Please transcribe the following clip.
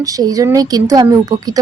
সেই জন্যই কিন্তু আমি উপকৃত।